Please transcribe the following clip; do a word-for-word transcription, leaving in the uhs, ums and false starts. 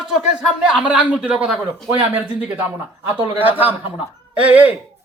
চোখের সামনে আমার আঙ্গুল তুলে কথা কইলো, ওই আমি আর জিন্দিগি যাবো না, আতর লগে থাম। খাবো না। এই এই।